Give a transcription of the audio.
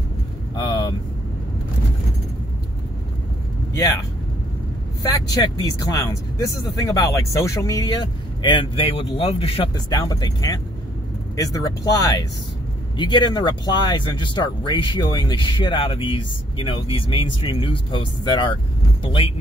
Yeah. Fact check these clowns. This is the thing about like social media, and they would love to shut this down, but they can't, is the replies. You get in the replies and just start ratioing the shit out of these, you know, these mainstream news posts that are blatant.